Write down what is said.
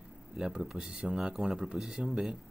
La proposición A como la proposición B